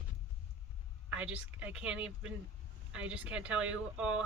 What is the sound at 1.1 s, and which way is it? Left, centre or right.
Speech, centre.